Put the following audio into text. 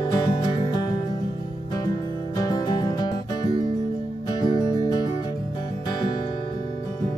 (no speech)